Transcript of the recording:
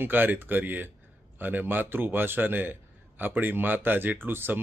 અલંકારિત કરીએ અને માતૃભાષાને આપણી માતા જેટલું.